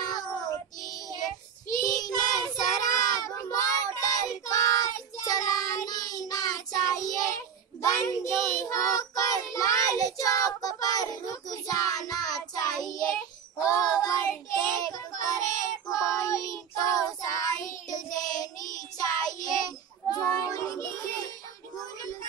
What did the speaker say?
होती है। पीकर शराब मोटर कार चलानी ना चाहिए। बंदी होकर लाल चौक पर रुक जाना चाहिए। ओवरटेक करे कोई तो साइड देनी चाहिए।